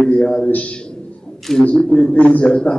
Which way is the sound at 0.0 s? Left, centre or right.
Left.